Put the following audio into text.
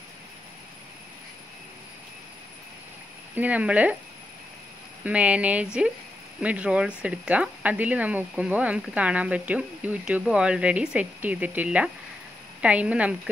ഇനി നമ്മൾ manage mid Rolls എടുക്കുക. അതിൽ നമ്മൾ നോക്കുമ്പോൾ നമുക്ക് കാണാൻ പറ്റും YouTube already set ചെയ്തിട്ടില്ല. ടൈം നമുക്ക്.